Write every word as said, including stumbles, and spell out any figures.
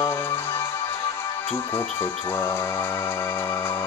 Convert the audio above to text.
Tout contre toi.